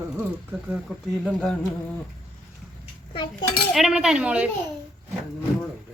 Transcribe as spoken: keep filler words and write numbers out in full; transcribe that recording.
കുട്ടിയിലെന്താണ്? എവിടെ നമ്മളെ തനുമോള്?